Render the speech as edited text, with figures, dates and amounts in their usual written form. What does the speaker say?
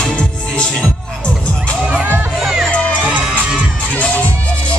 New position. I put her on that player, then I do the dishes.